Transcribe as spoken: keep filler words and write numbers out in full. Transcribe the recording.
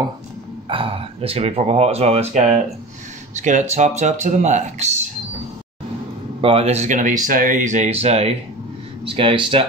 Ah, this is gonna be proper hot as well. Let's get it, let's get it topped up to the max. Right, this is gonna be so easy. So let's go step.